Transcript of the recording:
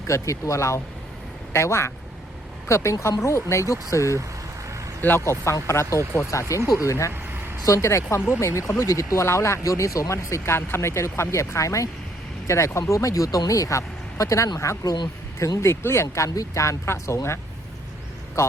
เกิดที่ตัวเรา แต่ว่า เพื่อเป็นความรู้ในยุคสื่อ เราก็ฟังประโตโคสะเสียงผู้อื่นฮะส่วนจะได้ความรู้ไม่มีความรู้อยู่ที่ตัวเราละโยนิโสมนสิการทำในใจด้วยความแยบคายไหม จะได้ความรู้ไม่อยู่ตรงนี้ครับ เพราะฉะนั้นมหากรุงถึงหลีกเลี่ยงการวิจารณ์พระสงฆ์ฮะ ก็